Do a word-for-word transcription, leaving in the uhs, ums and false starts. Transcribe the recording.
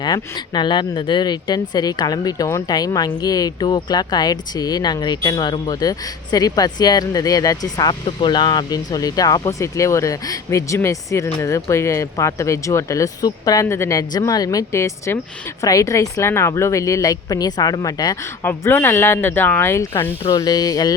நல்லா இருந்தது. ரிட்டன் சரி கிளம்பிட்டோம். டைம் அங்கேயே டூ ஓ கிளாக் ஆகிடுச்சி நாங்கள் ரிட்டன் வரும்போது. சரி பசியாக இருந்தது, ஏதாச்சும் சாப்பிட்டு போகலாம் அப்படின்னு சொல்லிட்டு ஆப்போசிட்லேயே ஒரு வெஜ்ஜு மெஸ் இருந்தது. போய் பார்த்த வெஜ் ஹோட்டலு சூப்பராக இருந்தது நிஜமாலுமே டேஸ்ட்டு. ஃப்ரைட் ரைஸ்லாம் நான் அவ்வளோ வெளியே லைக் பண்ணியே சாப்பிட மாட்டேன், அவ்வளோ நல்லா இருந்தது. Oil control.